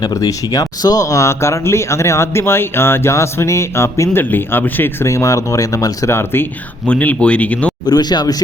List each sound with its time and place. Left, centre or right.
0.1 s speech: left
6.1 s speech: left
6.8 s speech: centre
7.9 s speech: left